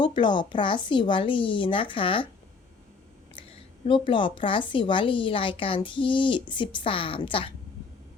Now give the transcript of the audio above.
รูปหล่อพระศิวลีนะคะ รูปหล่อพระศิวลีรายการที่ 13จ้ะ